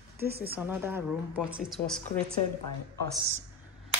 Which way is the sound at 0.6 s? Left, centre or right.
Centre.